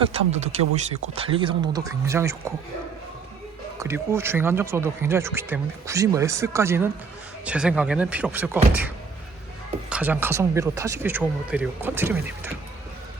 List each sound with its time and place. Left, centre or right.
0.1 s speech: right
3.8 s speech: centre
9.9 s speech: centre